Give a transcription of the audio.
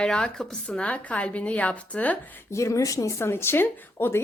Bayrağı kapısına kalbini yaptı. 23 Nisan için odayı.